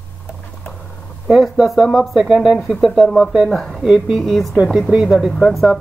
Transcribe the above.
Yes, the sum of second and fifth term of an AP is 23. The difference of